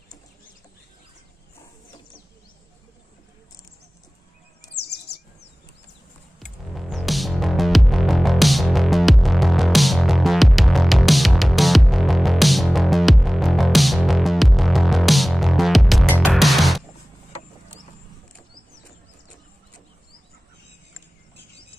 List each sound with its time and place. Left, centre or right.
4.7 s chirp: left
6.4 s music: centre